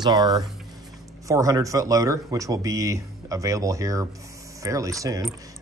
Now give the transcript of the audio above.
Our 400-foot loader, which will be available here fairly soon.